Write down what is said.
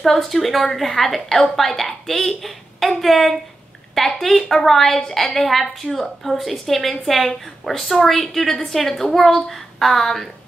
Supposed to in order to have it out by that date, and then that date arrives and they have to post a statement saying, we're sorry, due to the state of the world,